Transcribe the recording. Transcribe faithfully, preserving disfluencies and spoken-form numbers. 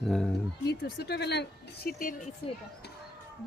হ্যাঁ। মিথুর ছোটবেলার শীতের সোয়েটার।